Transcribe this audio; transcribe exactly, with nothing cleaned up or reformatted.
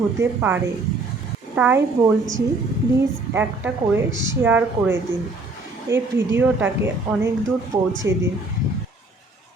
হতে পারে। তাই বলছি, প্লিজ একটা করে শেয়ার করে দিন, এই ভিডিওটাকে অনেক দূর পৌঁছে দিন।